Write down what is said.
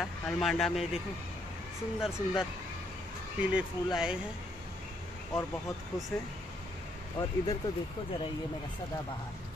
Allamanda में देखो सुंदर सुंदर पीले फूल आए हैं और बहुत खुश हैं। और इधर तो देखो जरा, ये मेरा सदाबहार।